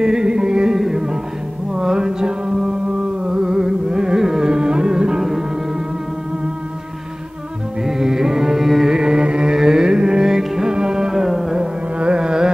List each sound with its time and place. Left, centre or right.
0.0 s music: centre
7.8 s music: centre
8.9 s music: centre
11.6 s carnatic music: right